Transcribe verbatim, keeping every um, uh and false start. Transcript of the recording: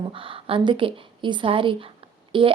అందుకే ఈసారి ఏ.